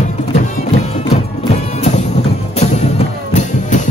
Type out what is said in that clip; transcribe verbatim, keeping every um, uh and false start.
(no speech)